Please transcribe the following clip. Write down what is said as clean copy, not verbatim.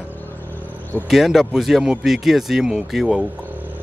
Ukienda Busia mupigie simu ukiwa huko.